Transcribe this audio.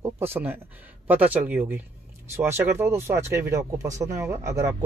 पसंद है, पता चल गई होगी। सो आशा करता हूँ दोस्तों आज का ये वीडियो आपको पसंद आया होगा। अगर आपको